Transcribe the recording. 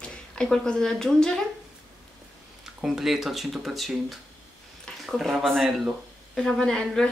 Hai qualcosa da aggiungere? Completo al 100%. Ecco. Ravanello. Ravanello.